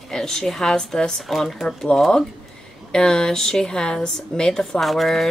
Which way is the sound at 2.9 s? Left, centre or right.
Left.